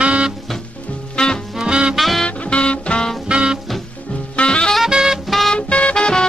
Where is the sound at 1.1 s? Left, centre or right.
Left.